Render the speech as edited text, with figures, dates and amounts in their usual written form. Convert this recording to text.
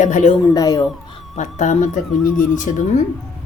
ഫലവും ഉണ്ടായോ? 10-ാമത്തെ കുഞ്ഞ് ജനിച്ചതും.